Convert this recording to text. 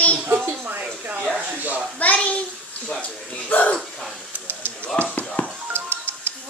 Oh my He actually got Buddy. slapped in the hand, kind of for that. He lost his job, of course.